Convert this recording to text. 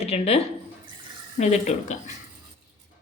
ഇട്ടിട്ടുണ്ട്. നമ്മളിതിട്ട് കൊടുക്കാം.